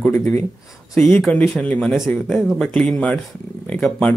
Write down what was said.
ಕೊಟ್ಟಿದ್ದೀವಿ. ಸೊ ಈ ಕಂಡೀಷನ್ಲಿ ಮನೆ ಸಿಗುತ್ತೆ. ಸ್ವಲ್ಪ ಕ್ಲೀನ್ ಮಾಡಿ ಮೇಕಪ್ ಮಾಡಿ.